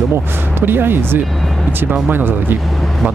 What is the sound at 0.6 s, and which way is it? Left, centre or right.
Speech, right.